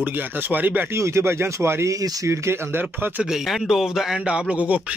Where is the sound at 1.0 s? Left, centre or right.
Right.